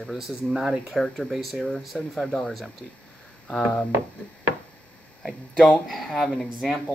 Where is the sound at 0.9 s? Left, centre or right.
Centre.